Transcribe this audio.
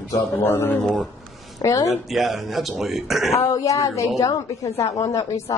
Top of the line anymore. Really? Yeah, and that's only. Oh, yeah, they don't, because that one that we saw.